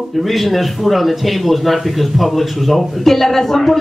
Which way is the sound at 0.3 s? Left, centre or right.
Centre.